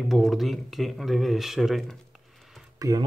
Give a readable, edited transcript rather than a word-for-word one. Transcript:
Bordi che deve essere pieno.